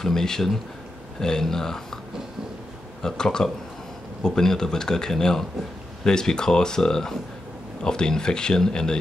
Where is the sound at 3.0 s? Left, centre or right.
Centre.